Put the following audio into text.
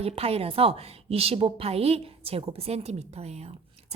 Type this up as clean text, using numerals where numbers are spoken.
파이라서 25파이 제곱 센티미터예요.